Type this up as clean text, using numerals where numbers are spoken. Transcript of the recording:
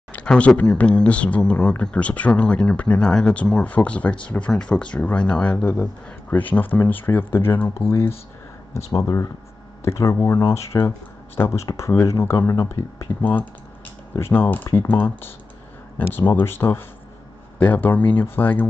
How is up in your opinion? This is Film Subscribe and like in your opinion. I added some more focus effects to the French focus tree right now. I added the creation of the Ministry of the General Police and some other declared war in Austria, established a provisional government on Piedmont. There's now Piedmont and some other stuff. They have the Armenian flag in.